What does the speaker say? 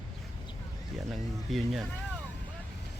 Yan ang view niyan.